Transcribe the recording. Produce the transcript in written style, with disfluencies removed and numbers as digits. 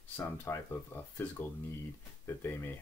some type of physical need that they may